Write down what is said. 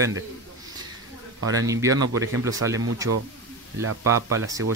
Vende. Ahora en invierno, por ejemplo, sale mucho la papa, la cebolla.